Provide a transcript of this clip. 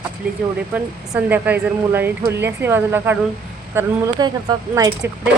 आपले जेवढे पण संध्याकाळी जर मुलांनी ठेवलेले असले बाजूला काढून, कारण मुलं काय करतात, नाईटचे कपडे.